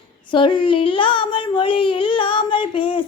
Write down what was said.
சொல் இல்லாமல் மொழி இல்லாமல் பேச.